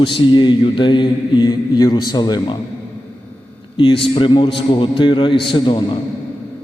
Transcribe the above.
Усієї Юдеї і Єрусалима, і з приморського Тира і Сидона.